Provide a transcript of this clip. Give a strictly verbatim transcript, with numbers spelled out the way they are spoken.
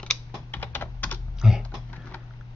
네.